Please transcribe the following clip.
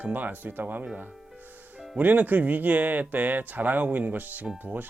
금방 알 수 있다고 합니다. 우리는 그 위기에 때에 자랑하고 있는 것이 지금 무엇일까요?